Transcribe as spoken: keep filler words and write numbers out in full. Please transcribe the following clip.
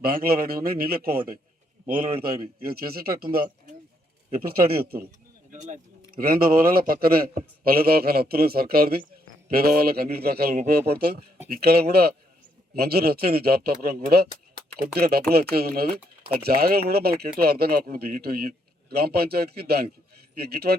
బ్యాంకులో రెడీ ఉన్నాయి, నీళ్ళు ఎక్కువ పడ్డాయి, మొదలు పెడతాయి. ఇక చేసేటట్టుందా? ఎప్పుడు స్టార్ట్ చేస్తారు? రెండు రోజుల పక్కనే పల్లె దవాఖాన వస్తున్నది సర్కార్ది, పేదవాళ్ళకి అన్ని రకాలుగా ఉపయోగపడుతుంది. ఇక్కడ కూడా మంజూరు వచ్చింది, జాబితాపురం కూడా కొద్దిగా డబ్బులు వచ్చేది ఉన్నది. ఆ జాగా కూడా మనకి ఎటు అర్థం కాకుండా ఇటు ఈ గ్రామ పంచాయతీకి దానికి ఈ గిటువంటి.